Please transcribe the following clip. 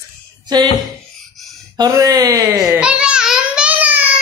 Say hooray!